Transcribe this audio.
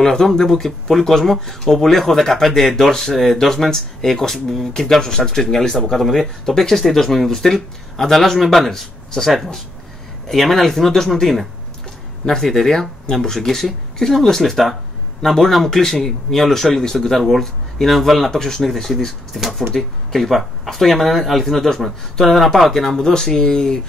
Όλο αυτό βλέπω και πολύ κόσμο όπου λέει έχω 15 endorsements 20, και βγάζω στο site, ξέρεις, μια λίστα από κάτω με το οποίο ξέρεις τι endorsement είναι του στυλ, ανταλλάζουμε banners στα site μας. Για μένα αληθινό endorsement τι είναι; Να έρθει η εταιρεία να με προσεγγίσει και όχι να μου δώσει λεφτά, να μπορεί να μου κλείσει μια ολοσέλιδη στο Guitar World ή να μου βάλει να παίξω στην έκθεσή της στη Φραγκφούρτη κλπ. Αυτό για μένα είναι αληθινό endorsement. Τώρα να πάω και να μου δώσει.